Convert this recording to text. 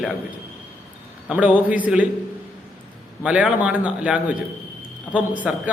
Language. നമ്മുടെ ഓഫീസുകളിൽ മലയാളമാണ് ലാംഗ്വേജ്. അപ്പം സർക്കാർ.